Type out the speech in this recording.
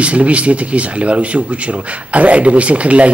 82-kiisa xildhibaan uu isagu ku jiro arrin ay dhamaysan kari lahayn.